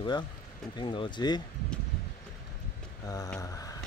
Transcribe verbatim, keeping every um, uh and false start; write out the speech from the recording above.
고요. 캠핑 노지. 아.